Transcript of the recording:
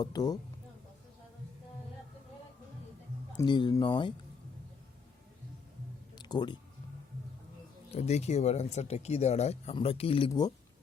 কত নির্ণয় করি। তো দেখি এবার অ্যান্সারটা কি দাঁড়ায়। আমরা কি লিখব?